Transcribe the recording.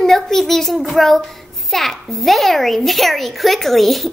Milkweed leaves and grow fat very, very quickly.